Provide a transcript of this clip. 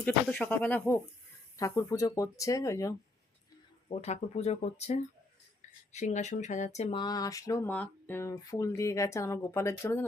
পুজোটা তো সকালবেলা হোক, ঠাকুর পুজো করছে, ওই যে ও ঠাকুর পুজো করছে, সিংহাসন সাজাচ্ছে। মা আসলো, মা ফুল দিয়ে গেছে আমার গোপালের জন্য। জানো।